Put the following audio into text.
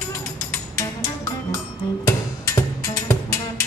(no speech)